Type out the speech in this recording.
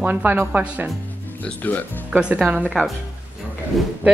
One final question. Let's do it. Go sit down on the couch. Okay.